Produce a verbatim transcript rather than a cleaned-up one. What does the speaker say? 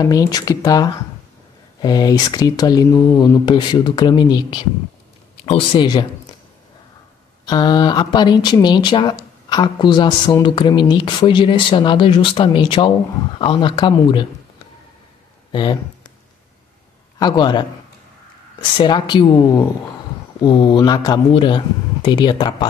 O que está é, escrito ali no, no perfil do Kramnik. Ou seja, a, aparentemente a, a acusação do Kramnik foi direcionada justamente ao, ao Nakamura, né? Agora, será que o, o Nakamura teria trapaceado?